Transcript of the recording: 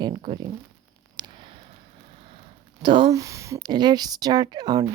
করি। তো let's start our.